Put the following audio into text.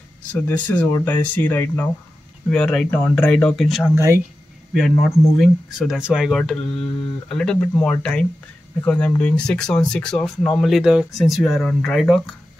So this is what I see right now. We are right now on dry dock in Shanghai. We are not moving, so that's why I got a little bit more time, because I'm doing 6 on 6 off. Normally, since we are on dry dock,